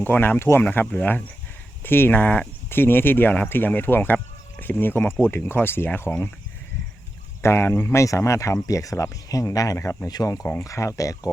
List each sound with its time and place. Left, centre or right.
0.0 s speech: left
7.4 s speech: left
9.7 s speech: left